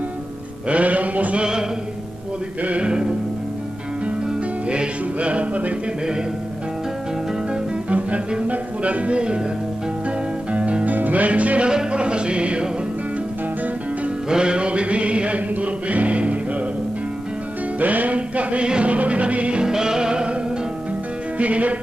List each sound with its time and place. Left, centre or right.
0.7 s music: right
1.4 s music: centre
2.6 s music: right
4.6 s music: right
7.9 s music: right
10.5 s music: right
14.3 s music: centre
17.7 s music: right
19.6 s music: centre
21.4 s music: right